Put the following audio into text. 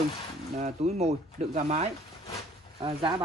Túi mồi đựng gà mái. Giá.